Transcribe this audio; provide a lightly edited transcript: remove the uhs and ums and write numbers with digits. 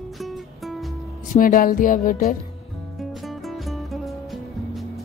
इसमें डाल दिया बैटर।